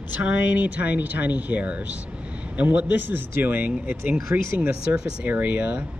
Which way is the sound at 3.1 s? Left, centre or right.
Right.